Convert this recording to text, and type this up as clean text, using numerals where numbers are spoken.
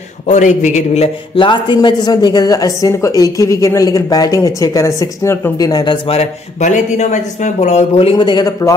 और एक विकेट मिला। लास्ट 3 मैचेस में देखा जाए अश्विन को एक ही विकेट मिला, लेकिन बैटिंग अच्छे करें, 16 और 29 रन मारे। भले तीनों मैचेस में बॉलिंग में देखा तो।